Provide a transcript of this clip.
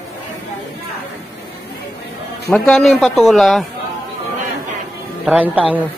Magkano yung patola? 30 ang.